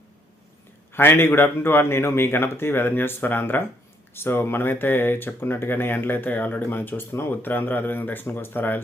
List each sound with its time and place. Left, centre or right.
0.9 s a man's voice: left